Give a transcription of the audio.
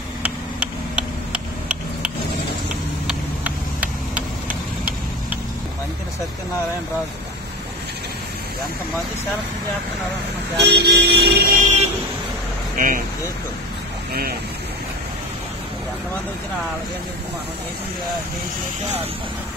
మంత్రి సత్యనారాయణ రాజు ఎంతమంది సెలక్షన్ చేస్తున్నారు చేస్తూ ఎంతమంది వచ్చినా వాళ్ళకేం చెప్పి మనం చేసింది చేసినట్టే.